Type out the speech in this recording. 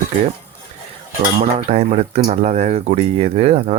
இருக்குது. ரொம்ப நாள் டைம் எடுத்து நல்லா வேகக்கூடியது. அதனால்.